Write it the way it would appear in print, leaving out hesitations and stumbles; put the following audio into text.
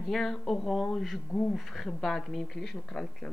Orange, gouffre, bague. ما يمكنليش نقرا.